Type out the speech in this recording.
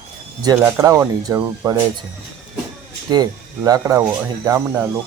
જે લાકડાઓની જરૂર પડે છે તે લાકડાઓ અહીં ગામના લોકો.